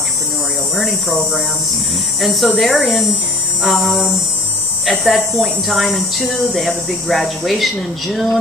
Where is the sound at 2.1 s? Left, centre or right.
Centre.